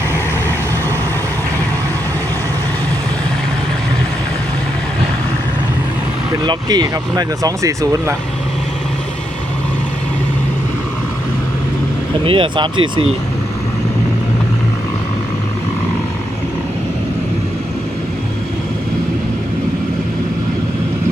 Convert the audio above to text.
เป็นล็อกกี้ครับ น่าจะ240ละ คันนี้อ่ะ344